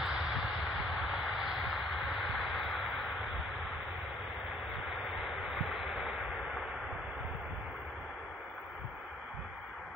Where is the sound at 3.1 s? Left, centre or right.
Centre.